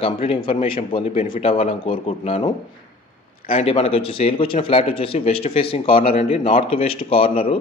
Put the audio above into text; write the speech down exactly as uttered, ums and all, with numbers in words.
Complete information పొంది benefit అవ్వాలని కోరుకుంటున్నాను. అండ్ మనకు వచ్చి సేల్కి వచ్చిన ఫ్లాట్ వచ్చేసి west facing corner అండి, north west corner.